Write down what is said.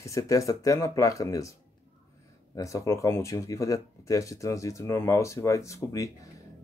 Que você testa até na placa mesmo. É só colocar o multímetro aqui e fazer o teste de transistor normal, você vai descobrir.